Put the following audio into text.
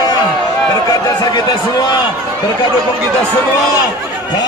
Berkat jasa kita semua, berkat dukung kita semua.